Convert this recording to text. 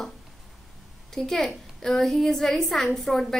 ठीक है, he is very sang-froid by